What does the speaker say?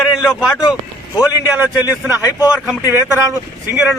సింగరేణిలో పాటు కోల్ ఇండియాలో చెల్లిస్తున్న high power committee వేతనాలు సింగరేణి.